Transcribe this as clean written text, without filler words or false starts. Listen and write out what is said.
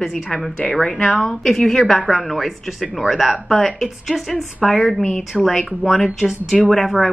Busy time of day right now. If you hear background noise, just ignore that. But it's just inspired me to like want to just do whatever I